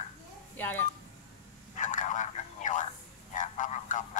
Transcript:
Dạ dạ. Xin cảm ơn rất nhiều ạ. Dạ, Pháp Luân Công.